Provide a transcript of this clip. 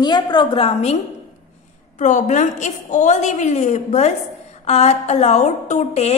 Linear programming problem if all the variables are allowed to take.